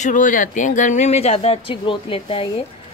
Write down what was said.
शुरू हो जाती हैं। गर्मी में ज़्यादा अच्छी ग्रोथ लेता है ये।